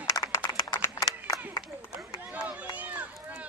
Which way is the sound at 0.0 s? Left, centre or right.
Left.